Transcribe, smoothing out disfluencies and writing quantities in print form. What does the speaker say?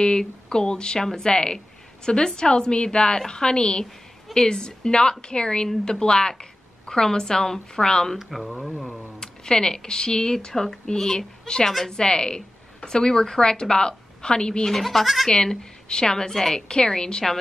A gold chamoisee. So this tells me that Honey is not carrying the black chromosome from Finnick. She took the chamoisee. So we were correct about Honey being a buckskin chamoisee, carrying